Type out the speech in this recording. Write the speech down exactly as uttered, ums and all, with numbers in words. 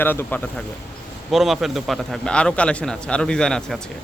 দোপাট্টা থাকবে, বড় মাপের দোপাট্টা থাকবে। আরও কালেকশন আছে, আরও ডিজাইন আছে আজকে।